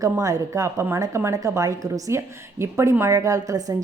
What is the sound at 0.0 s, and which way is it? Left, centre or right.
A woman's voice, right.